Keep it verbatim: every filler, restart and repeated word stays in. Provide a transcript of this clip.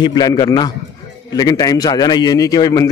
ही plan करना, लेकिन time से आ जाना, ये नहीं कि भाई मंदिर।